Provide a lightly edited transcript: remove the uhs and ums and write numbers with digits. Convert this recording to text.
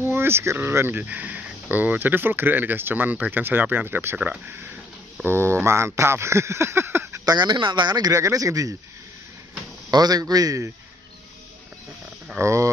Wis keren iki. Oh, jadi full gerak ini guys, cuman bagian sayap yang tidak bisa gerak. Oh, mantap. Tangannya, nak tangannya geraknya sing ndi? Oh, sing kuwi. Oh.